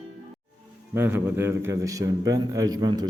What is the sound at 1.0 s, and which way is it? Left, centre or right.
A man's voice, centre.